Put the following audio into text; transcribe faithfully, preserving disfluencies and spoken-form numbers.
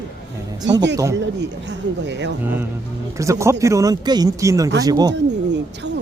예, 성북동. 이게 갤러리 한 거예요. 음, 그래서 커피로는 꽤 인기 있는 곳이고. 완전히 처음.